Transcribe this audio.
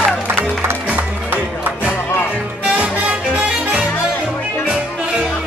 There you go.